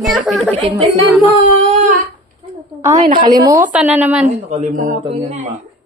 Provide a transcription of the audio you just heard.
Pitikin mo si Mama. Ay, nakalimutan na naman. Ay, nakalimutan yan, ma.